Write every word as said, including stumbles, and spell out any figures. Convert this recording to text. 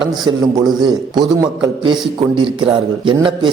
செல்லும் பொழுது பொதுமக்கள் பேசிக் கொண்டிருக்கிறார்கள். என்ன?